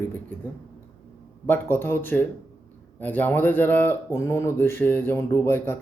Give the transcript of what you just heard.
পরিপ্রেক্ষিতে। বাট কথা হচ্ছে যে আমাদের যারা অন্য অন্য দেশে যেমন দুবাই, কাতার।